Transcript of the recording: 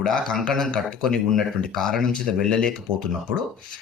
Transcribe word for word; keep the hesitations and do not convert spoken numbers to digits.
కంకణం కట్టుకొని ఉన్నటువంటి కారణం చేత వెళ్ళలేకపోతున్నప్పుడు.